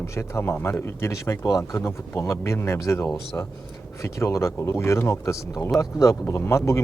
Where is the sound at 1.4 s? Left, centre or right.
Left.